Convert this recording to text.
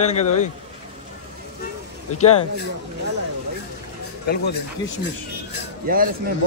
तो भाई ये क्या है? कल को किशमिश यार इसमें।